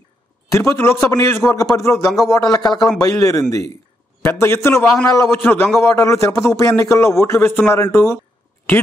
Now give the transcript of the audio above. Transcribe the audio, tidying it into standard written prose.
తిరుపతి లోక్సభ నియోజకవర్గ పరిధిలో దొంగ ఓటర్ల కలకలం బయలుదేరింది. పెద్ద ఎత్తున వాహనాల్లో వచ్చిన దొంగ ఓటర్లు తిరుపతి ఉప ఎన్నికల్లో ఓట్లు వేస్తున్నారంటూ.